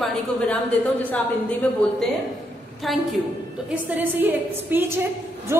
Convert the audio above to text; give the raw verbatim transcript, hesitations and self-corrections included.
वाणी को विराम देता हूँ, जैसा आप हिंदी में बोलते हैं thank you. तो इस तरह से ये एक स्पीच है जो।